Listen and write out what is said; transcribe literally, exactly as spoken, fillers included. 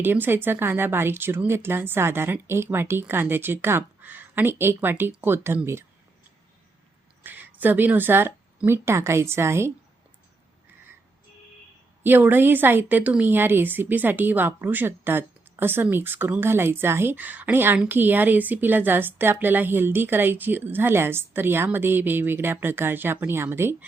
Medium साईजचा कांदा बारीक चिरून घेतला. साधारण एक वाटी कांद्याचे काप आणि एक वाटी कोथिंबीर. चवीनुसार मीठ टाकायचं आहे. एवढंही साहित्य तुम्ही ह्या रेसिपीसाठी वापरू शकतात. असं मिक्स करून घालायचं आहे. आणि आणखी या रेसिपीला जास्त आपल्याला हेल्दी करायची झाल्यास तर यामध्ये वेगवेगळ्या प्रकारच्या आपण यामध्ये.